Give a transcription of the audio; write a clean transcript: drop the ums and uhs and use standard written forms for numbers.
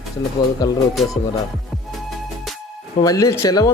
ചിലപ്പോൾ അത് കളർ വ്യത്യാസം വരാറുണ്ട്. അപ്പോൾ വലിയ ചിലവ്.